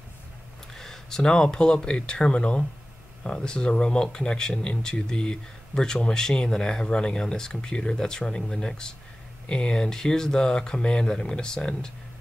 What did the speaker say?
So now I'll pull up a terminal. This is a remote connection into the virtual machine that I have running on this computer that's running Linux. And here's the command that I'm going to send.